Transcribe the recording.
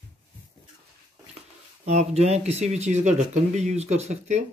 आप जो है किसी भी चीज़ का ढक्कन भी यूज़ कर सकते हो।